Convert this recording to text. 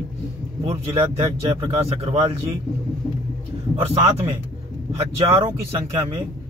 पूर्व जिलाध्यक्ष जयप्रकाश अग्रवाल जी और साथ में हजारों की संख्या में।